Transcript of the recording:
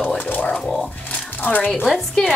Adorable. All right, let's get